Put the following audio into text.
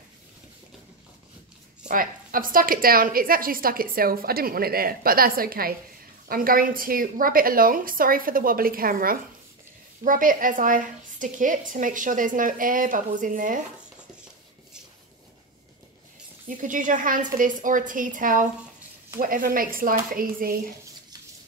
Right, I've stuck it down. It's actually stuck itself. I didn't want it there, but that's okay. I'm going to rub it along. Sorry for the wobbly camera. Rub it as I stick it to make sure there's no air bubbles in there. You could use your hands for this or a tea towel, whatever makes life easy.